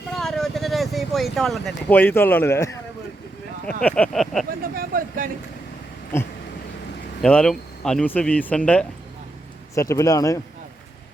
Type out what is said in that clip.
ആരോഗ്യത്തിന്റെ രഹസ്യം ഈ പൊയ്ത്ത വെള്ളം തന്നെ. പോയിത്തുള്ളല്ലേ? ഇപ്പൊ എന്താ ഞാൻ വെളുക്കാന്. ഏതായാലും അനൂസ് വീസന്റെ സെറ്റപ്പിലാണ്.